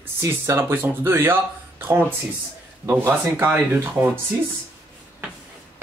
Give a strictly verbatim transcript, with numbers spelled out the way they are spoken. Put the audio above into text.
six à la puissance deux هي trente-six. Donc racine carrée de trente-six.